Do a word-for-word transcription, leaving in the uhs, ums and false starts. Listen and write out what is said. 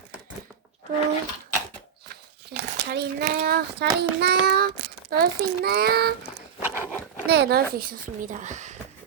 또 자, 자리 있나요? 자리 있나요? 넣을 수 있나요? 네, 넣을 수 있었습니다.